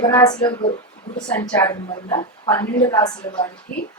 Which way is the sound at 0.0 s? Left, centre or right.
Centre.